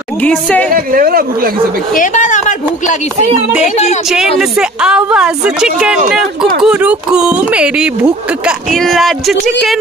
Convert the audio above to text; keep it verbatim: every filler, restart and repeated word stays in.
লাগিছে। লেভেলের ভুক লাগিছে। এবার আমার ভুক লাগিছে। देखी चैन से आवाज चिकन कुकुरुकु, मेरी भूख का इलाज चिकन।